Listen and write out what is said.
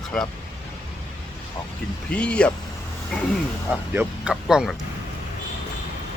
ครับ ของกินเพียบ อ่ะเดี๋ยวกลับกล้องกัน